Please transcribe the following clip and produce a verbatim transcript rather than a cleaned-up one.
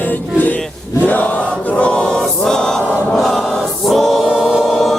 Як роса на.